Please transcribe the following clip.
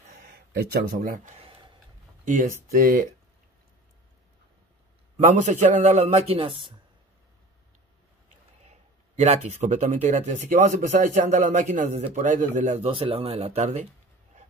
Échalos a volar. Y vamos a echar a andar las máquinas. Gratis, completamente gratis. Así que vamos a empezar a echar a andar las máquinas desde por ahí, desde las 12, la 1 de la tarde.